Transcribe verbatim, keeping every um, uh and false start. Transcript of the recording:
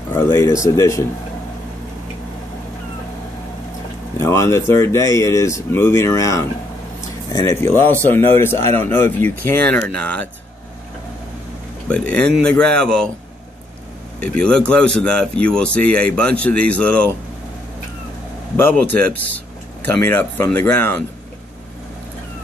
Our latest addition. Now on the third day, it is moving around. And if you'll also notice, I don't know if you can or not, but in the gravel, if you look close enough, you will see a bunch of these little bubble tips coming up from the ground.